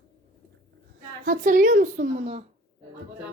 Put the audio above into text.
Hatırlıyor musun bunu?